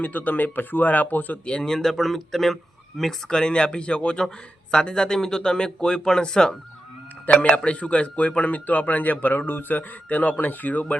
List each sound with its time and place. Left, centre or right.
0.0 s speech: left
1.5 s speech: centre
3.3 s speech: centre
7.5 s speech: left